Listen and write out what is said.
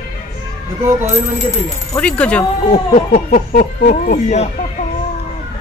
देखो कॉइन बन के तैयार। और एक गजब।